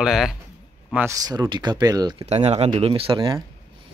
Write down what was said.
Oleh Mas Rudi Gabel. Kita nyalakan dulu mixernya.